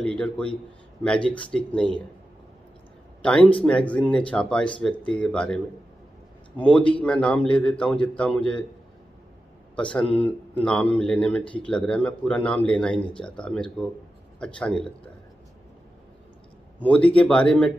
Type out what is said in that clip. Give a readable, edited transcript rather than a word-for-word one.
Leader कोई magic stick नहीं है। टाइम्स मैगजीन ने छापा इस व्यक्ति के बारे में। मोदी, मैं नाम ले देता हूँ जितना मुझे पसंद नाम लेने में ठीक लग रहा है, मैं पूरा नाम लेना ही नहीं चाहता, मेरे को अच्छा नहीं लगता है। मोदी के बारे में।